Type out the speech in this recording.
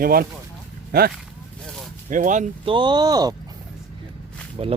เมวัน ฮะ เมวันโต บล